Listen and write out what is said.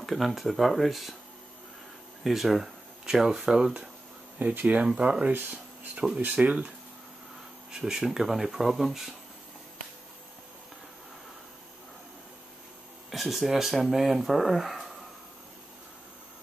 Getting into the batteries. These are gel filled AGM batteries. It's totally sealed, so they shouldn't give any problems. This is the SMA inverter.